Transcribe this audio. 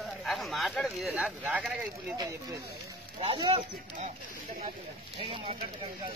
మాట్లాడు, నాకు రాకనే కదా ఇప్పుడు నీతో చెప్పేది. రాజు.